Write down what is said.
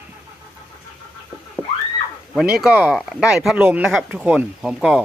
วันนี้ก็ได้พัดลมนะครับ ทุกคนผมก็